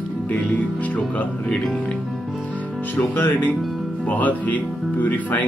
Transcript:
Daily shloka reading में। Shloka reading बहुत ही purifying.